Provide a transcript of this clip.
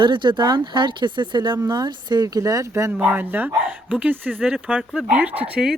Darıca'dan herkese selamlar, sevgiler. Ben Mualla. Bugün sizlere farklı bir çiçeği